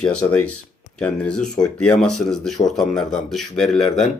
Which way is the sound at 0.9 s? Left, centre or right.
Centre.